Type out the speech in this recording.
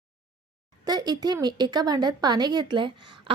तर इथे मी एका भांड्यात पाणी घेतलं आहे.